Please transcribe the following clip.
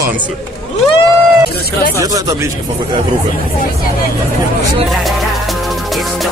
Где твоя табличка группы?